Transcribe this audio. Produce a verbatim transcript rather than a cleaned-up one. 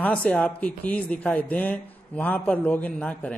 से आपकी कीज़ दिखाई दें वहां पर लॉगिन ना करें।